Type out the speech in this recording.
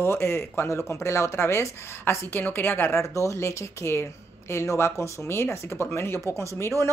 Cuando lo compré la otra vez, así que no quería agarrar dos leches que él no va a consumir, así que por lo menos yo puedo consumir uno.